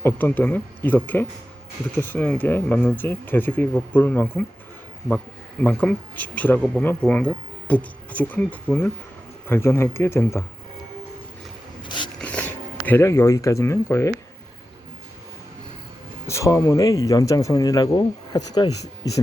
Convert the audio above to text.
어떤 때는 이렇게 이렇게 쓰는 게 맞는지 되새겨 볼 만큼 집필하고 보면 무언가 부족한 부분을 발견하게 된다. 대략 여기까지는 거의 서문의 연장선이라고 할 수가 있습니다.